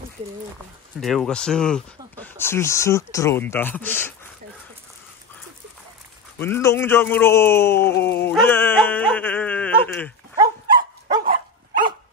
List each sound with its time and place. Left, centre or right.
1.0 s speech: centre
6.3 s speech: centre
10.3 s dog: centre
11.2 s dog: right